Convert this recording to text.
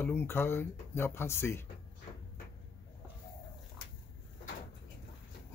Lub khawb nyob Phab Xis.